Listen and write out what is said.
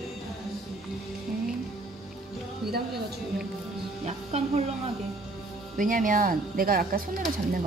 2단계가 중요한 거지. 약간 헐렁하게. 왜냐면 내가 아까 손으로 잡는 거.